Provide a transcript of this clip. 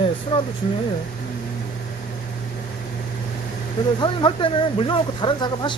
순환도 중요해요. 그래서 사장님 할 때는 물려놓고 다른 작업 하시면.